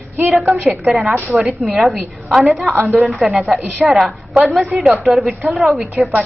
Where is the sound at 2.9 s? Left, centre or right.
Centre.